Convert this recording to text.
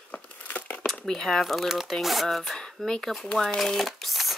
We have a little thing of makeup wipes.